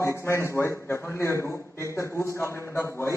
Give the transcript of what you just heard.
X minus y, definitely you have to take the 2's complement of y.